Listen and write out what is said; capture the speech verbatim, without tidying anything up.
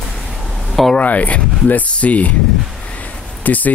Alright, let's see. This